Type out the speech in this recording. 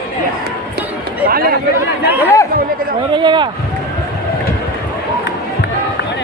नहीं रहिएगा।